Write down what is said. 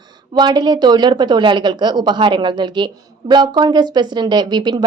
വാർഡിലെ തൊഴിലുറപ്പ് തൊഴിലാളികൾക്ക് ഉപഹാരങ്ങൾ നൽകി. Block Congress president Vipin.